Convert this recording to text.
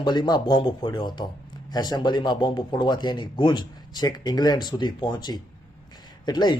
એસેમ્બલીમાં bomb ફોડ્યો હતો. એસેમ્બલીમાં bomb ફોડવાથી એની ગુંજ છેક England સુધી પહોંચી. એટલે.